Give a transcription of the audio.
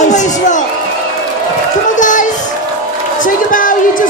Always rock. Come on, guys. Take a bow. You